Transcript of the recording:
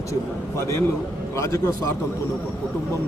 10 ఏళ్ళు రాజకీయ స్వార్థంతో ఒక కుటుంబం.